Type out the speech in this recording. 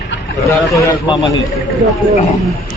Mama hi.